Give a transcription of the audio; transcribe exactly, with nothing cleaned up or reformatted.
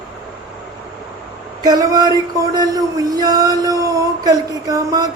కలవారి కోడళ్ళు ఉయ్యాలో, కలికి కామా.